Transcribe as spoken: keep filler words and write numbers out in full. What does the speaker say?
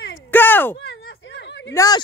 Go! No.